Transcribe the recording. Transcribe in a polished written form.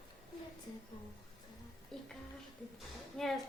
Lecę, bo chcę i każdy. Nie.